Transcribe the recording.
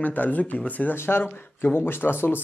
Comentários o que vocês acharam, que eu vou mostrar a solução.